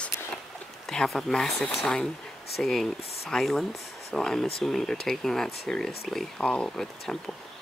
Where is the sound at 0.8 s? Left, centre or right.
Centre.